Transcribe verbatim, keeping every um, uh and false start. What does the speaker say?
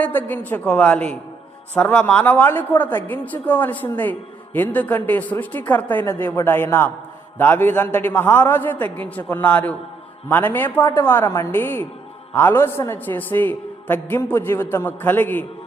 తగ్గించుకోవాలి, సర్వ మానవాళి కూడా తగ్గించుకోవలసిందే. ఎందుకంటే సృష్టికర్త అయిన దేవుడు ఆయన. దావీదంతటి మహారాజే తగ్గించుకున్నారు. మనమే పాటి వారమండి. ఆలోచన చేసి తగ్గింపు జీవితము కలిగి.